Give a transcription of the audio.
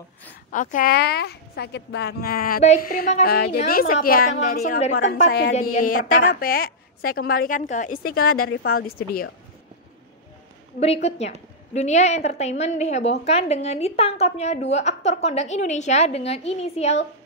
Oke, sakit banget. Baik, terima kasih Nina Jadi sekian dari laporan saya di perkara. TKP. Saya kembalikan ke Istiqlal dan Rival di studio. Berikutnya, dunia entertainment dihebohkan dengan ditangkapnya dua aktor kondang Indonesia dengan inisial